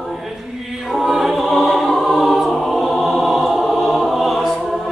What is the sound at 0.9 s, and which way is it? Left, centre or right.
Choir, centre.